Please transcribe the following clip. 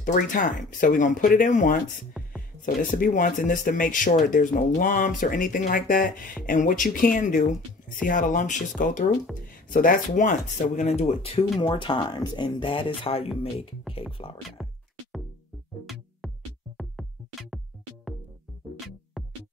3 times. So we're going to put it in once. So this will be once, and this to make sure there's no lumps or anything like that. And what you can do, see how the lumps just go through? So that's once. So we're going to do it 2 more times, and that is how you make cake flour, guys.